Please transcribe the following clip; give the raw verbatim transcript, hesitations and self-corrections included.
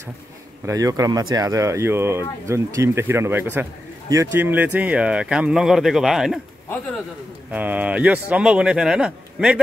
र यो क्रममा चाहिँ आज यो जुन टिम देखिरहनु भएको छ, यो टिमले चाहिँ काम नगरिदिएको भए होइन, यो सम्भव हुने थिएन होइन। मेघ।